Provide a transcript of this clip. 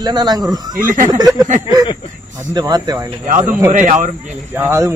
இல்லைன்னா நாங்க இல்ல. அந்த வார்த்தை வாயில யாதும் ஊரே யாவரும் கேளு. யாதும்.